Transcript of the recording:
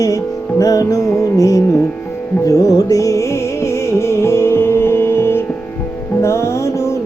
ನಾನು ನೀನು ಜೋಡಿ, ನಾನು.